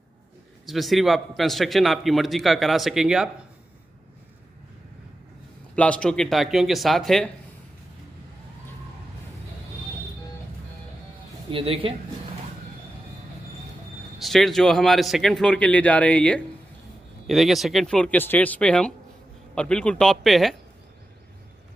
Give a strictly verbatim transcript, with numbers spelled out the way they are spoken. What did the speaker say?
इसमें सिर्फ आपको कंस्ट्रक्शन आपकी मर्जी का करा सकेंगे आप। प्लास्टो के टाकियों के साथ है। ये देखें स्टेयर्स जो हमारे सेकंड फ्लोर के लिए जा रहे हैं। ये ये देखिए सेकंड फ्लोर के स्टेयर्स पे हम और बिल्कुल टॉप पे है।